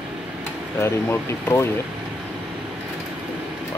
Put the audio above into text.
Dari Multipro ya.